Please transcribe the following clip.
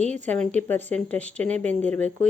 70% ಅಷ್ಟೇ ಬೆಂದಿರಬೇಕು.